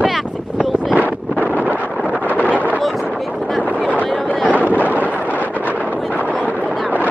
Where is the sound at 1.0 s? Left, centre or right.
Right.